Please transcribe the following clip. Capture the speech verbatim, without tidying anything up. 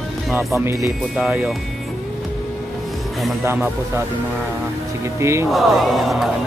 Mga pamili po tayo. Tama-tama po sa ating mga chikiting at ating mga anak.